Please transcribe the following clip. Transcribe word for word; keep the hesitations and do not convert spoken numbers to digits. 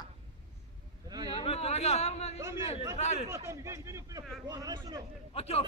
Via, Arma, via, Arma, vieni in mezzo. Tommy, Tommy, vieni, vieni un po' buono, adesso no. Occhio.